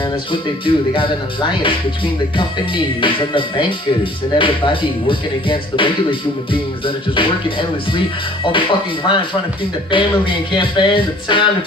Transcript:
That's what they do. They got an alliance between the companies and the bankers and everybody working against the regular human beings that are just working endlessly on the fucking grind, trying to feed the family and can't find the time to